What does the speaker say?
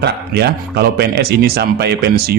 Ya, kalau PNS ini sampai pensiun.